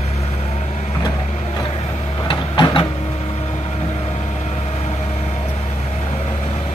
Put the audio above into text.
(no speech)